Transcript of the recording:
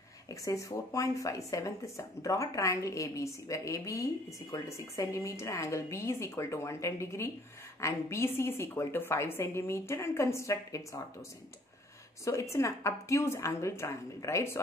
Exercise 4.5, 7th sum. Draw triangle ABC where AB is equal to 6 cm, angle B is equal to 110 degree and BC is equal to 5 cm and construct its orthocenter. So it's an obtuse angle triangle, right? So